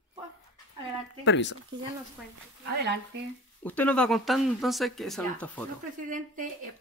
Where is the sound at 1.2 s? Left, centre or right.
Left.